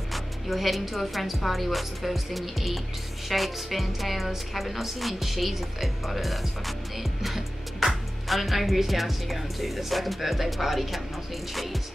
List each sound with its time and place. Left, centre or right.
0.1 s a woman's voice: centre